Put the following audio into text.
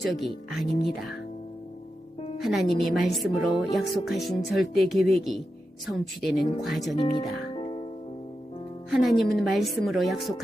적이 아닙니다. 하나님이 말씀으로 약속하신 절대 계획이 성취되는 과정입니다. 하나님은 말씀으로 약속하신